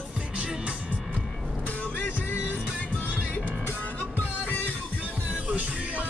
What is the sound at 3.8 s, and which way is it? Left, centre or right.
Music, left.